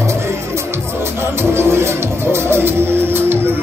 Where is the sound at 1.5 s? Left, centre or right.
Right.